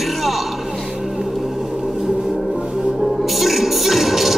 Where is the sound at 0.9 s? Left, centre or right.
Centre.